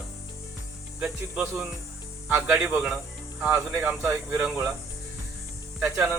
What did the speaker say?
गच्चीत बसून आगगाडी बघणं हा अजून एक आमचा एक विरंगुळा. त्याच्यानंतर.